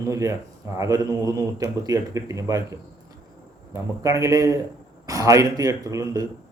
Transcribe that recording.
ഒന്നുമില്ല. ആകെ ഒരു 100-150 തിയേറ്റർ കിട്ടിയ ഭാഗ്യം. നമുക്കാണെങ്കിൽ 1000 തിയേറ്ററുകളുണ്ട്.